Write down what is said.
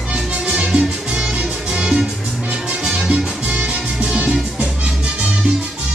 (no speech)